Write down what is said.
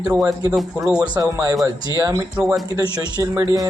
મિત્રો, વાત કીધું ફૂલો વરસાવવામાં આવ્યા. જી આ મિત્રો, વાત કીધું સોશિયલ મીડિયા.